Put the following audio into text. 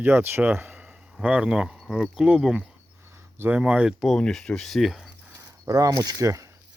Їдять ще гарно клубом, займають повністю всі рамочки.